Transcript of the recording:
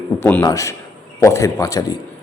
উপন্যাস পথের পাঁচালী।